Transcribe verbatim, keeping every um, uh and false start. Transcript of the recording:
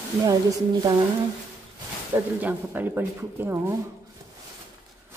네, 알겠습니다. 떠들지 않고 빨리빨리 풀게요.